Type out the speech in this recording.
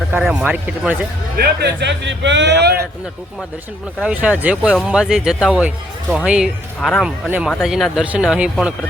પ્રકારે માર્કેટ પણ છે. અને આપણે તમને ટૂંકમાં દર્શન પણ કરાવીશ. જે કોઈ અંબાજી જતા હોય તો અહીં આરામ અને માતાજીના દર્શન અહીં પણ કરતા.